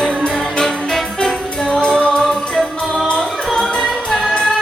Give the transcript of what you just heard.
โลกจะมองเราได้